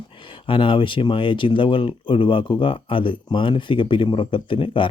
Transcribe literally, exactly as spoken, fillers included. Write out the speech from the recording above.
അനാവശ്യമായ ചിന്തകൾ ഒഴിവാക്കുക. അത് മാനസിക പിരിമുറുക്കത്തിന് കാരണം.